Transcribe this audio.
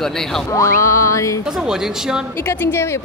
内耗。哦，你但是我已经去完一个境界也不。